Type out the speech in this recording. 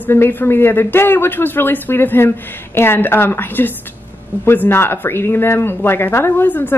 Made for me the other day, which was really sweet of him, and I just was not up for eating them like I thought I was, and so